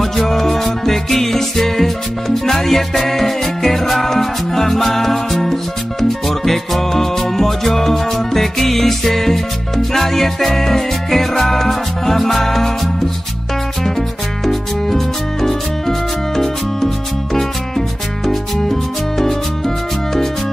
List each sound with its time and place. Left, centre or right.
0.0 s music: centre